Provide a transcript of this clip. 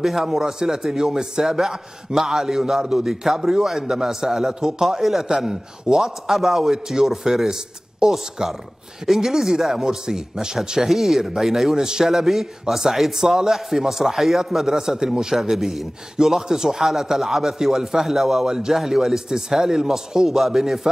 بها مراسلة اليوم السابع مع ليوناردو دي كابريو عندما سألته قائلة: What about your first Oscar؟ إنجليزي ده يا مرسي. مشهد شهير بين يونس شلبي وسعيد صالح في مسرحية مدرسة المشاغبين، يلخص حالة العبث والفهلوة والجهل والاستسهال المصحوبة بنفاق.